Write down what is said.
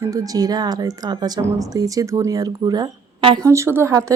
কিন্তু জিরা আর এই তো আধা চামচ দিয়েছি ধনিয়ার গুঁড়া। এখন শুধু হাতে।